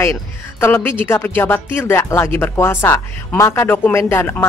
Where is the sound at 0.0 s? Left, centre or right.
Left.